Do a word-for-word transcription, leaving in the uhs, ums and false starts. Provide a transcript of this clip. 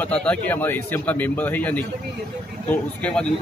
पता था कि हमारा ए सी एम का मेंबर है या नहीं। तो उसके बाद इनको।